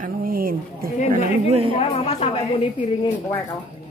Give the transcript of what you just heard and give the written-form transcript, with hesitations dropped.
Anuin, gue. Mama sampai muni piringin kowe kau.